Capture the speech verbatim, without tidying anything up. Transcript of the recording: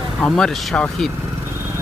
Amar Shahid.